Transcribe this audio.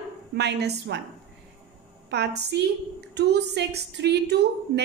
minus 1. Part C, 2, 6, 3, 2.